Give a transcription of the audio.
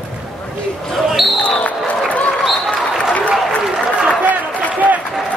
That's okay, that's okay.